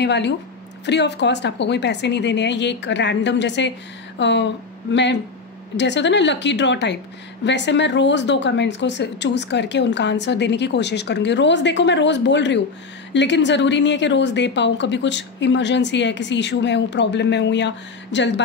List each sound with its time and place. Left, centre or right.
0.0 s a woman's voice: left
5.8 s a woman's voice: left